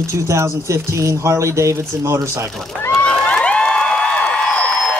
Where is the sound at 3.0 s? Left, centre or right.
Centre.